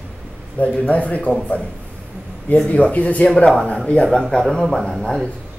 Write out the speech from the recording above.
La United Fruit Company. Y él dijo, aquí se siembra banano, y arrancaron los bananales.